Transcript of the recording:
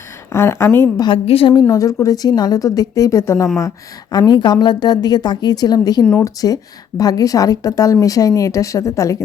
আর আমি ভাগ্যিস আমি নজর করেছি, নাহলে তো দেখতেই পেতো না মা। আমি গামলাটার দিকে তাকিয়েছিলাম, দেখি নড়ছে। ভাগ্যিস আরেকটা তাল মেশাইনি এটার সাথে, তাহলে।